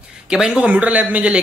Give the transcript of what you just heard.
कि भाई इनको कंप्यूटर लैब में जो।